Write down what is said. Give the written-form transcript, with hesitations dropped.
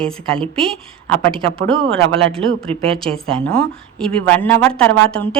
వేసి కలిపి అప్పటికప్పుడు రవ్వ లడ్లు ప్రిపేర్ చేశాను. ఇవి 1 అవర్ తర్వాత ఉంటే.